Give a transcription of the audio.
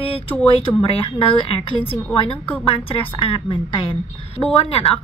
ជួយជំរះនៅអា cleansing oil ហ្នឹងគឺបានជ្រះស្អាតមែនតែន។ 4អ្នកនរ។